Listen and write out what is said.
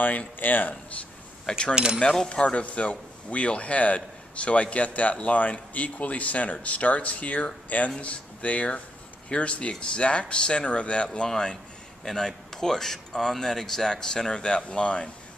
Ends. I turn the metal part of the wheel head so I get that line equally centered. Starts here, ends there. Here's the exact center of that line, and I push on that exact center of that line.